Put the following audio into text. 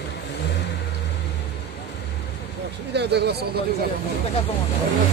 Bir dənə də qlas solda.